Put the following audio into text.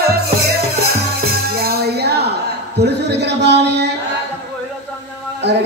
ఏమయ్యా తులసూరి గర్భాన్ని.